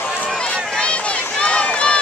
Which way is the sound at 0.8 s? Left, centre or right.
Left.